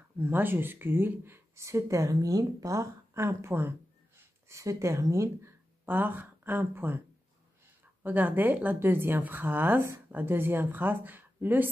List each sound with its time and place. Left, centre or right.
0.2 s speech: right
5.9 s speech: right
8.0 s speech: right